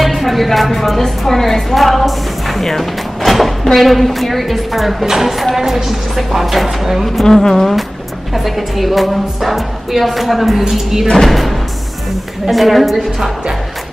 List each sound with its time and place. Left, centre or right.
0.0 s a woman's voice: centre
7.2 s speech: centre
7.5 s speech: centre
10.7 s a woman's voice: centre
11.2 s speech: centre